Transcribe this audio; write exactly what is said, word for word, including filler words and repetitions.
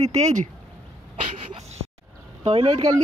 तेज toilet कर ली।